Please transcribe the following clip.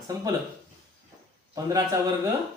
संपलं. 15चा वर्ग.